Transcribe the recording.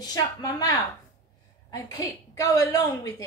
Shut my mouth and go along with it.